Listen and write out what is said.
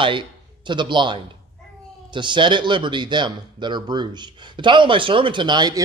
To the blind, to set at liberty them that are bruised. The title of my sermon tonight